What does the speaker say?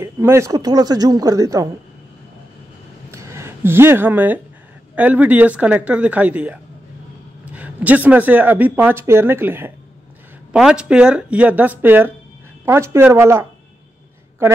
मैं इसको थोड़ा सा जूम कर देता हूँ। ये हमें LVDS connector दिखाई दिया, जिसमें से अभी 5 पेयर निकले हैं। 5 पेयर या 10 पेयर, 5 पेयर वाला।